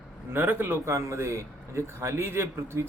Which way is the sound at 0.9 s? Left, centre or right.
Right.